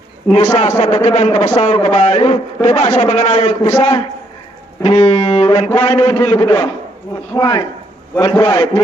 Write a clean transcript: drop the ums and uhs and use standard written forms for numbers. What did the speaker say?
Ngi sa sat da kyrdan kaba saw kaba ïoh. Te ba sha ba ngan ai pisa. Phi wan khwai ne wan thied lucky draw? Wan khwai. Wan khwai.